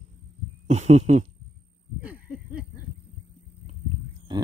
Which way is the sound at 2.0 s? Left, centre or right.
Centre.